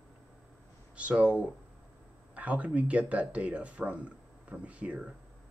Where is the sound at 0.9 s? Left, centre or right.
Centre.